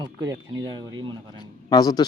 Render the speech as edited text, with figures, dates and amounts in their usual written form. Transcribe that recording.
হুট করে একখানি জায়গা করেই মনে করেন। মাছ ধরতে।